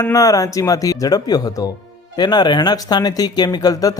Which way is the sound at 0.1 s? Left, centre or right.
Left.